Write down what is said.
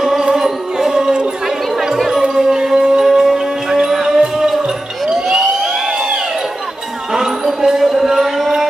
อนุโมทนา